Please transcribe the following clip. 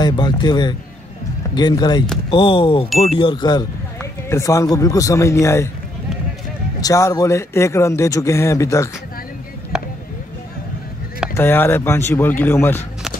भागते हुए गेंद कराई। ओ गुड यॉर्कर, इरफान को बिल्कुल समझ नहीं आए। 4 बॉले 1 रन दे चुके हैं अभी तक। तैयार है 5 बॉल के लिए उमर।